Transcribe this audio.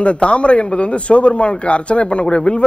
அந்த தாமரை என்பது வந்து சிவபெருமானுக்கு அர்ச்சனை பண்ணக்கூடிய வில்வ